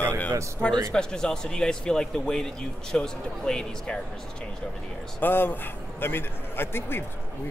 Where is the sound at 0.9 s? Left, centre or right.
Centre.